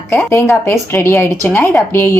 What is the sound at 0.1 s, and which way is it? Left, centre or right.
A woman's voice, left.